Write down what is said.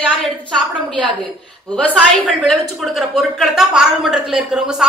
யாரும் எடுத்து சாப்பிட முடியாது. விவசாயிகள் விளைவிச்சு கொடுக்கிற பொருட்களை தான் பாராளுமன்றத்துல இருக்கிறவங்க.